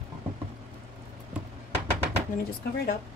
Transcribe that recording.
Let me just cover it up.